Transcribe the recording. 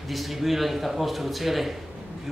Distribuiranih na prostoru cele.